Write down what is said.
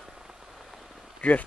Drift.